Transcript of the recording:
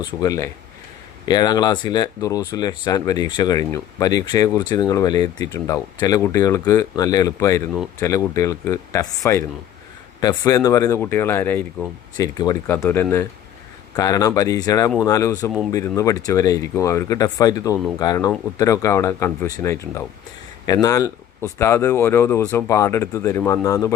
സുഖല്ലേ? ഏഴാം ക്ലാസ്സിലെ ദുറൂസുൽ ഇഹ്സാൻ പരീക്ഷ കഴിഞ്ഞു. പരീക്ഷയെക്കുറിച്ച് നിങ്ങൾ വിലയിരുത്തിയിട്ടുണ്ടാവും. ചില കുട്ടികൾക്ക് നല്ല എളുപ്പമായിരുന്നു, ചില കുട്ടികൾക്ക് ടഫായിരുന്നു. ടഫ് എന്ന് പറയുന്ന കുട്ടികൾ ആരായിരിക്കും? ശരിക്കും പഠിക്കാത്തവർ തന്നെ. കാരണം പരീക്ഷയുടെ 3-4 ദിവസം മുമ്പ് ഇരുന്ന് പഠിച്ചവരായിരിക്കും. അവർക്ക് ടഫായിട്ട് തോന്നും. കാരണം ഉത്തരമൊക്കെ അവിടെ കൺഫ്യൂഷനായിട്ടുണ്ടാവും. എന്നാൽ ഉസ്താദ് ഓരോ ദിവസവും പാടെടുത്ത് തരും, അന്നാന്ന്.